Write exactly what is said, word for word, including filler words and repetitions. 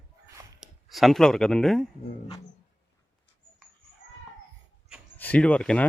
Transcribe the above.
Sunflower కదండి, seed వరకేనా?